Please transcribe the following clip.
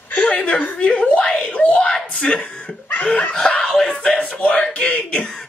Wait, what? How is this working?